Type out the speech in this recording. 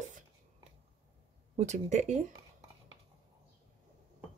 وتبدأي.